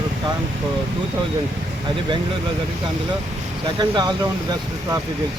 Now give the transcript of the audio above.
Camp 2000, అది బెంగళూరులో జరిగితే అందులో second all round best trophy.